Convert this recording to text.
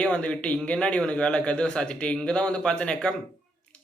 வந்து விட்டு இங்கே என்னடி உனக்கு வேலை, கதவை சாத்திட்டு இங்கே தான் வந்து பார்த்தேனாக்கா.